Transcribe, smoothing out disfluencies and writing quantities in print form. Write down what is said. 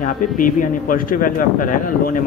यहाँ पे PV यानी पॉजिटिव वैल्यू आपका रहेगा लोन।